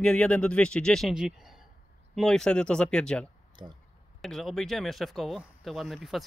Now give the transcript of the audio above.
1 do 210 i no i wtedy to zapierdziela. Tak. Także obejdziemy jeszcze w koło te ładne bifacjalisy.